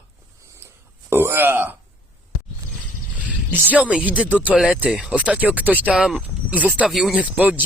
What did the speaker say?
Ua. Ziomy, idę do toalety. Ostatnio ktoś tam zostawił niespodziankę.